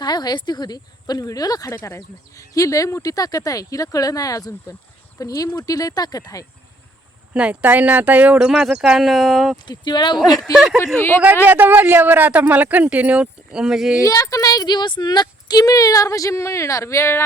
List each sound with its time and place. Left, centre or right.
0.0 s speech: left
1.8 s speech: left
7.3 s speech: centre
8.4 s speech: centre
9.6 s speech: left
10.5 s speech: centre
11.4 s speech: right; by 14.0 s centre
14.0 s speech: left